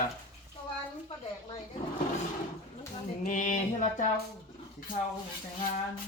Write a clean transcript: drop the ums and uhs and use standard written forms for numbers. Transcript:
เพราะว่ามันปลาแดกใหม่เด้อ นี่ละเจ้าสิเข้าแต่งงาน